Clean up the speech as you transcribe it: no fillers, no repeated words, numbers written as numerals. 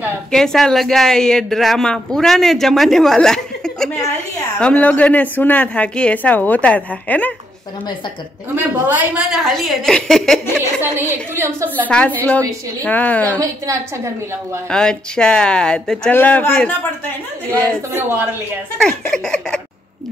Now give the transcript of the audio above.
कैसा लगा है ये ड्रामा? पुराने जमाने वाला है। हम लोगों ने सुना था कि ऐसा होता था, है ना? पर हम ऐसा करते हैं। हमें भवाई में हाली है। नहीं, ऐसा नहीं, एक्चुअली हम सब लकी हैं सास लोग, स्पेशली हाँ। हमें इतना अच्छा घर मिला हुआ है। अच्छा, तो चलो फिर पड़ता है ना। Yes, तो मैंने वार लिया।